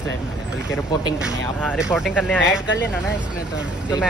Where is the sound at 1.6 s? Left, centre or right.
Centre.